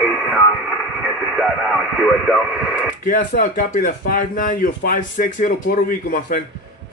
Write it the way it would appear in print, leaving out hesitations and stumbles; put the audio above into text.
89 into Staten Island, QSL. QSL, copy that 59, you're 560 to Puerto Rico, my friend.